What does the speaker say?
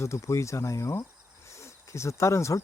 보이잖아요. 그래서 다른